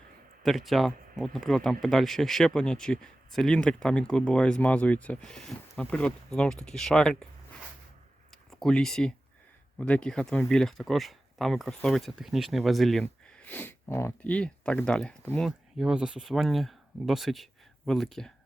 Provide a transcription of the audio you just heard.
тертя. От, наприклад, там педаль щеплення чи циліндрик там інколи буває змазується. Наприклад, знову ж таки, шарик в кулісі в деяких автомобілях також там використовується технічний вазелін. От, і так далі. Тому його застосування досить велике.